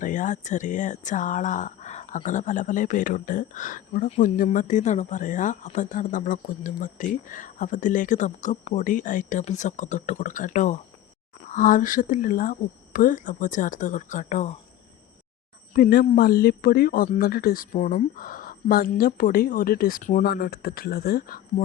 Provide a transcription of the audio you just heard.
പറയുക, ചെറിയ ചാള, അങ്ങനെ പല പല പേരുണ്ട്. ഇവിടെ കുഞ്ഞുമത്തി എന്നാണ് പറയുക. അപ്പോൾ ഇതാണ് നമ്മളെ കുഞ്ഞുമത്തി. അപ്പോൾ ഇതിലേക്ക് നമുക്ക് പൊടി ഐറ്റംസൊക്കെ തൊട്ട് കൊടുക്കാം കേട്ടോ. ആവശ്യത്തിനുള്ള ഉപ്പ് നമുക്ക് ചേർത്ത് കൊടുക്കാം കേട്ടോ. പിന്നെ മല്ലിപ്പൊടി 1.5 ടീസ്പൂണും മഞ്ഞൾപ്പൊടി 1 ടീസ്പൂണാണ് എടുത്തിട്ടുള്ളത്.